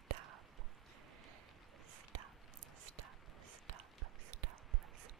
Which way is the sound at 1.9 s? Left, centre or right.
Right.